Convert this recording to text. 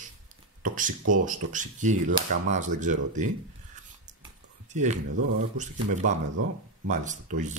Τοξικός, τοξική, λακαμάς, δεν ξέρω τι. Τι έγινε εδώ, ακούστηκε με μπαμ εδώ. Μάλιστα, το